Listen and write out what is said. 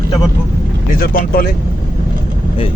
করতে পারবো নিজের কন্ট্রোলে। এই।